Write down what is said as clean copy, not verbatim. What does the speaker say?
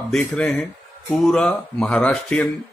देख रहे हैं पूरा महाराष्ट्रियन।